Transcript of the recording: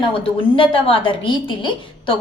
ಒಂದು ಉನ್ನತವಾದ ರೀತಿಲಿ.